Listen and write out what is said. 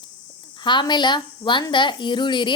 ಆಮೇಲೆ ಒಂದು ಈರುಳ್ಳಿ ರೀ.